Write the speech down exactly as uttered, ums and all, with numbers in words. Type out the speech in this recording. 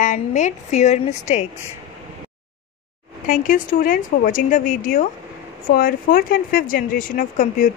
And made fewer mistakes. Thank you students for watching the video. For fourth and fifth generation of computer.